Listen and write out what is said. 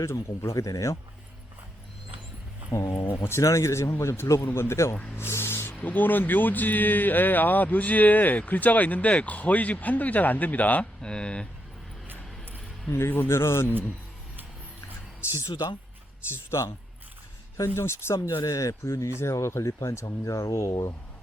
좀 공부를 하게 되네요. 지나는 길에 지금 한번 좀 둘러보는 건데요. 요거는 묘지에 글자가 있는데 거의 지금 판독이 잘 안 됩니다. 예. 여기 보면은 지수당? 현종 13년에 부윤 이세화가 건립한 정자로.